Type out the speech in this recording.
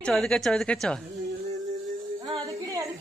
ಅದಕ್ಕೆ.